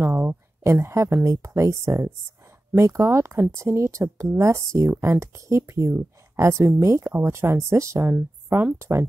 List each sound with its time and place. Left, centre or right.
0.0 s speech: right